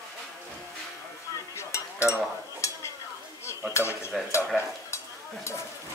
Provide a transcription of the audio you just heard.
干了吗？我找个镜子照出来。